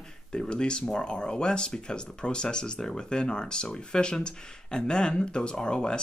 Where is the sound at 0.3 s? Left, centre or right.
Left.